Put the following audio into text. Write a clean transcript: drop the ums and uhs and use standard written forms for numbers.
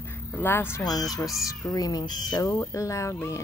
The last ones were screaming so loudly.